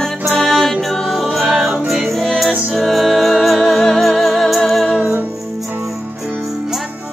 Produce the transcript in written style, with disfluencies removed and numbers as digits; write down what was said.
I know I'll miss her.